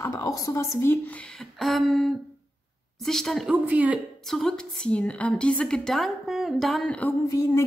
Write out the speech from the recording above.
Aber auch sowas wie sich dann irgendwie zurückziehen, diese Gedanken dann irgendwie